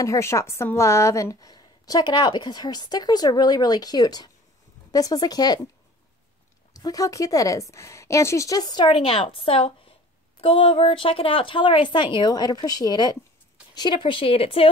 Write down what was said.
Her shop some love and check it out because her stickers are really, really cute. This was a kit. Look how cute that is. And she's just starting out. So go over, check it out. Tell her I sent you. I'd appreciate it. She'd appreciate it too.